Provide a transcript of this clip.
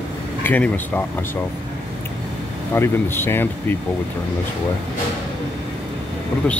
Can't even stop myself. Not even the sand people would turn this away. What are the